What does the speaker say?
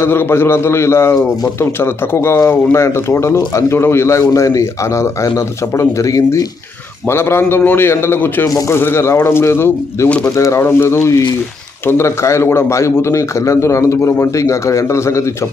పరిసర ప్రాంతాల్లో ఇలా మొత్తం చాలా తక్కువగా ఉన్నాయంట తోటలు, అన్ని తోటలు ఇలాగే ఉన్నాయని ఆయన నాతో చెప్పడం జరిగింది. మన ప్రాంతంలోని ఎండలకు వచ్చే మొక్కలు సరిగ్గా రావడం లేదు, దిగుబడి పెద్దగా రావడం లేదు. ఈ తొందర కాయలు కూడా మాగిపోతున్నాయి. కళ్యాణదుర్గం అనంతపురం అంటే ఇంకా అక్కడ ఎండల సంగతి.